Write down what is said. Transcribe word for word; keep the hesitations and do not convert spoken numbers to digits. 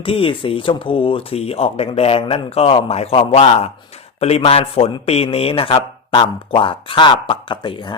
ที่สีชมพูสีออกแดงๆ นั่นก็หมายความว่าปริมาณฝนปีนี้นะครับ ต่ำกว่าค่าปกติฮะ